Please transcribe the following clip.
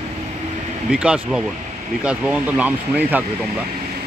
বিকাশ ভবন, বিকাশ ভবন তো নাম শুনেই থাকবে তোমরা।